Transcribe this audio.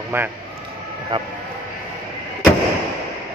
มากๆนะครับ